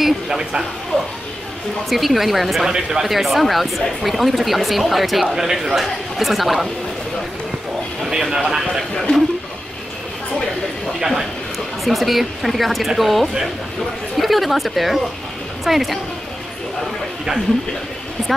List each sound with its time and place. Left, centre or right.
0.0 s speech: centre
0.9 s speech: centre
1.9 s speech: centre
2.7 s speech: centre
3.1 s speech: centre
8.0 s speech: centre
11.8 s speech: centre